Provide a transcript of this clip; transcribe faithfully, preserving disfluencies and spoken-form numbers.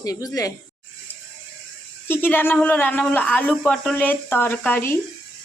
বুঝলে? কী কী রান্না হলো? রান্না হলো আলু পটলের তরকারি।